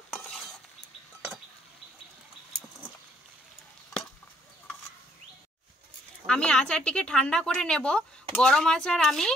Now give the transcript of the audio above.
আমি আচারটিকে ঠান্ডা করে নেব। গরম আচার আমি